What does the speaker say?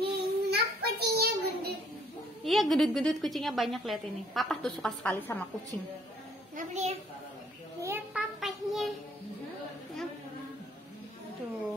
Kenapa kucingnya gendut? Iya, gendut-gendut kucingnya banyak, lihat ini. Papa tuh suka sekali sama kucing. Kenapa dia? Dia papanya. Tuh.